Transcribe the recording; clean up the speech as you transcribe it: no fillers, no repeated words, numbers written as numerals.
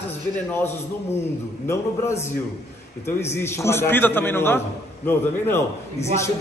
Venenosos no mundo, não no Brasil. Então existe um lagarto Cuspida também não dá? Não, também não. Existe o